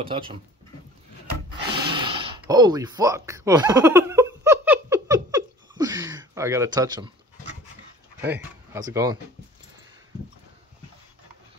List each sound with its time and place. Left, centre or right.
0.0 s speech: centre
1.8 s a sound: centre
8.2 s speech: centre